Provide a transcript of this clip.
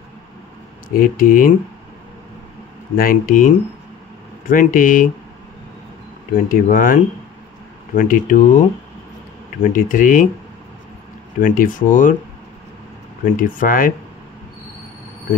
18, 19, 20, 21, 22, 23, 24, 25.